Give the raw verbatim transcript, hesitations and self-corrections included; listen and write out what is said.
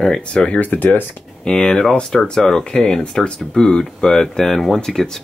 Alright, so here's the disk, and it all starts out okay and it starts to boot, but then once it gets